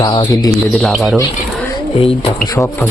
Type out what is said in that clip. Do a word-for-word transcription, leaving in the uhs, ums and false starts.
পাখি ডিম দিয়ে দিল আবারও। এই দেখো সব পাখি।